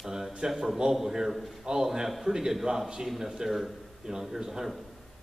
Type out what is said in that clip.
Except for Mogul here, all of them have pretty good drops, even if they're, you know, there's 100.